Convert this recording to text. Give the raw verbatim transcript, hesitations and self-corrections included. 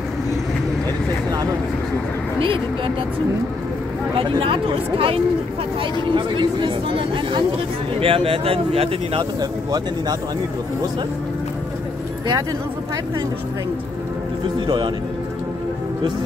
Ja, das ist jetzt eine andere Diskussion. Nee, das gehört dazu. Weil die NATO ist kein Verteidigungsbündnis, sondern ein Angriffsbündnis. Wer, wer, hat denn, wer hat denn die NATO, äh, wo hat denn die NATO angegriffen? Russland? Wer hat denn unsere Pipeline gesprengt? Das wissen Sie doch ja nicht. Wissen Sie?